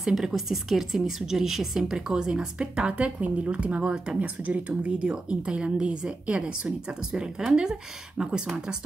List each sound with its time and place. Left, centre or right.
0.0 s a woman's voice: centre